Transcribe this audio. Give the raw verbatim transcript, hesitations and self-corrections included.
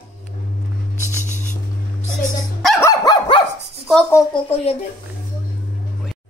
चलो इधर। Cocoa cocoa ये देख।